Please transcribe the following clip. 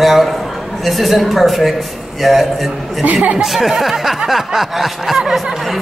Now, this isn't perfect yet. It didn't actually supposed to leave.